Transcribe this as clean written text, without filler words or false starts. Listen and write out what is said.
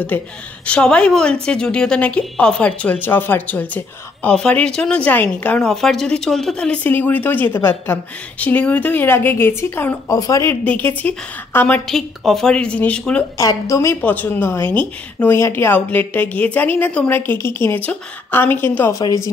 সবাই বলছে জুডিওতে নাকি অফার চলছে, অফার চলছে। অফারের জন্য যাইনি, কারণ অফার যদি চলতো তাহলে শিলিগুড়িতেও যেতে পারতাম। শিলিগুড়িতেও এর আগে গেছি, কারণ অফারের দেখেছি, আমার ঠিক অফারের জিনিসগুলো একদমই পছন্দ হয়নি নৈহাটি আউটলেটটায় গিয়ে। জানি না তোমরা কে কী কিনেছো, আমি কিন্তু অফারের জিনিস।